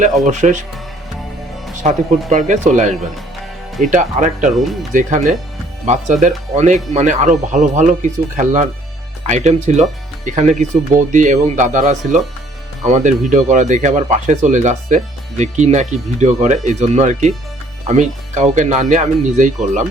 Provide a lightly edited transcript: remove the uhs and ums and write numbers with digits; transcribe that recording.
অবশ্যই সাথী ফুড পার্কে চলে আসবেন। এটা আরেকটা রুম যেখানে বাচ্চাদের অনেক মানে আরও ভালো ভালো কিছু খেলনার আইটেম ছিল। এখানে কিছু বৌদি এবং দাদারা ছিল, আমাদের ভিডিও করা দেখে আবার পাশে চলে যাচ্ছে যে কি না কি ভিডিও করে, এই জন্য আর কি আমি কাউকে না নিয়ে আমি নিজেই করলাম।